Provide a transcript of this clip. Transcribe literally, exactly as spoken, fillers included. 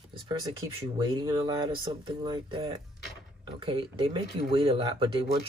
This person keeps you waiting a lot or something like that. Okay, they make you wait a lot, but they want